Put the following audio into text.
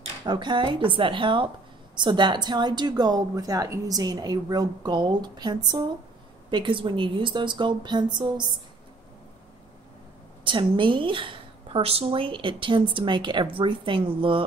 Okay, does that help? So that's how I do gold without using a real gold pencil, because when you use those gold pencils, to me personally, it tends to make everything look